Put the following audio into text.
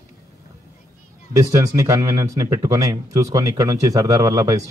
డిస్టెన్స్ని, కన్వీనియన్స్ని పెట్టుకొని చూసుకొని ఇక్కడ నుంచి సర్దార్ వల్లభాయ్.